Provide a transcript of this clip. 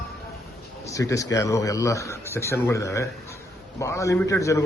CT scan ಎಲ್ಲ ಸೆಕ್ಷನ್ಗಳಿದ್ದಾವೆ. ಭಾಳ limited ಜನಗಳು.